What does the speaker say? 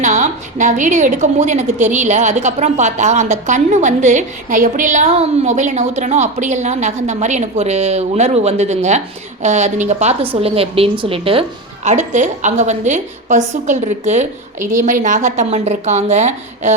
நான் வீடியோ எடுக்கும் போது எனக்கு தெரியல. அதுக்கப்புறம் பார்த்தா அந்த கண்ணு வந்து நான் எப்படியெல்லாம் மொபைலை நவுத்துறேனோ அப்படியெல்லாம் நகர்ந்த மாதிரி எனக்கு ஒரு உணர்வு வந்ததுங்க. அது நீங்கள் பார்த்து சொல்லுங்கள் எப்படின்னு சொல்லிட்டு. அடுத்து அங்கே வந்து பசுக்கள் இருக்குது. இதே மாதிரி நாகாத்தம்மன் இருக்காங்க.